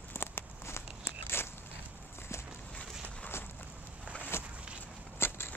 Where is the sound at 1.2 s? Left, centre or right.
Left.